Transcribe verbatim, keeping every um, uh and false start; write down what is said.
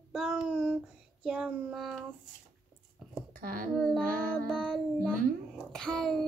Bang Jamal. Kalla. Bala. Hmm? Kalla.